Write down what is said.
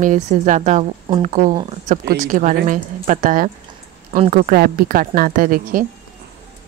मेरे से ज़्यादा उनको सब कुछ के बारे में पता है। उनको क्रैब भी काटना आता है, देखिए।